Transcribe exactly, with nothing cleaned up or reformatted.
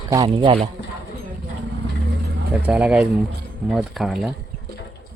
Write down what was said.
का निघाला. तर चला काय, मध खायला.